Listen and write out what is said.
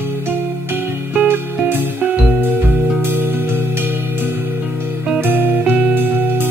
(no speech)